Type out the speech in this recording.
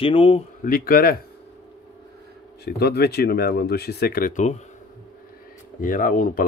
Vecinul licărea. Și tot vecinul mi-a vândut și secretul. Era unul pe